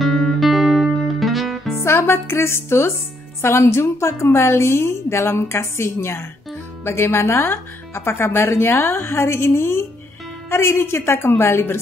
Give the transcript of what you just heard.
Sahabat Kristus, salam jumpa kembali dalam kasih-Nya. Bagaimana? Apa kabarnya hari ini? Hari ini kita kembali.